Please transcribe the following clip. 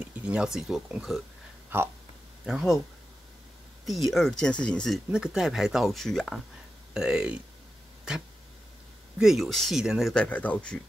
你一定要自己做功课。好，然后第二件事情是那个盖牌道具啊，它越有戏的那个盖牌道具。